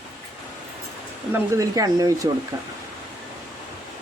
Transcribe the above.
നമുക്കിതിലേക്ക് എണ്ണ ഒഴിച്ച് കൊടുക്കാം.